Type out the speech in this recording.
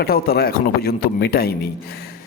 তারা এখনো পর্যন্ত মেটায়নি।